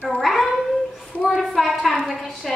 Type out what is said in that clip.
Around 4 to 5 times, like I said.